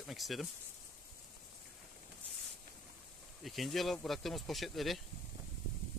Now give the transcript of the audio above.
Çekmek istedim. İkinci yıla bıraktığımız poşetleri.